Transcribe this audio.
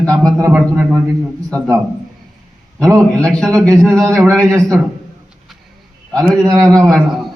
తాపత్ర పడుతున్నటువంటి శ్రద్ధ. చలో ఎలక్షన్లో గెలిచిన తర్వాత ఎవడైనా చేస్తాడు. కాళోజీ నారాయణరావు.